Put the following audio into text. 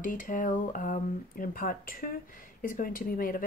Detail, and part 2 is going to be made available.